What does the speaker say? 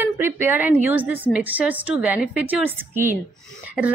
Prepare and use these mixtures to benefit your skin.